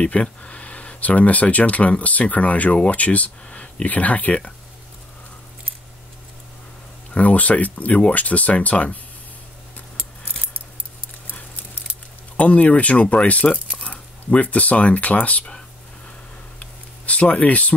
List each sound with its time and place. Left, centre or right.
0.0 s speech: left
7.2 s speech: left
12.4 s speech: left
16.5 s a sound: left